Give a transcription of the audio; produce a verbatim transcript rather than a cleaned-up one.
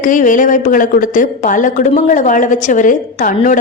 வேலை வாய்ப்புகளை கொடுத்து பல குடும்பங்களை வாழ வச்சவர் தன்னோட.